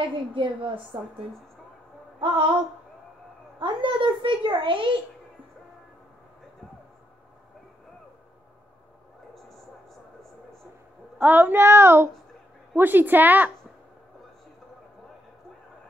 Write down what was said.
I could give us something. Uh-oh. Another figure eight? Oh no! Will she tap?